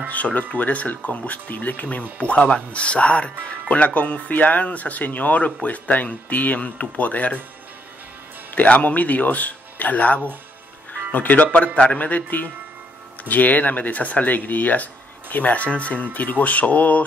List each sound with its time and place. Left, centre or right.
0.1 s speech: left
8.5 s speech: left
13.2 s speech: left